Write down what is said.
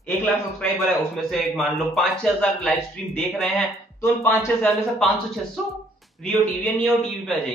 1 lakh subscriber है, उसमें से एक मान लो 5-6 हजार लाइव स्ट्रीम देख रहे हैं, तो उन 5-6 हजार में से 500-600 रियो टीवी या नियो टीवी पे आ जाएंगे।